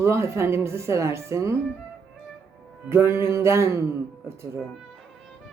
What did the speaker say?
Efendimiz'i seversin, gönlünden ötürü.